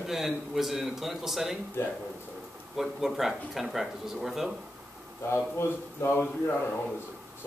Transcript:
Was it in a clinical setting? Yeah, clinical setting. What kind of practice? Was it ortho? No, we were on our own.